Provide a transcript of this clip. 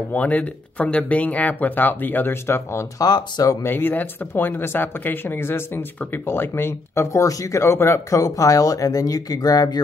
Wanted from the Bing app without the other stuff on top. So maybe that's the point of this application existing for people like me. Of course, you could open up Copilot and then you could grab your